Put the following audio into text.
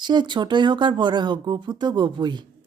সে ছোটই হোক আর বড় হোক, গপু তো গপুই।